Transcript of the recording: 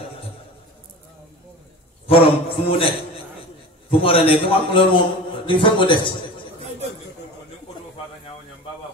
Xorom fu mu nekk, fu mu war a nekk, moom loolu moom il faut mu def ci.